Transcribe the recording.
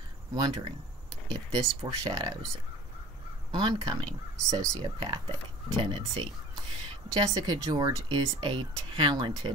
Wondering if this foreshadows oncoming sociopathic tendency. Jessica George is a talented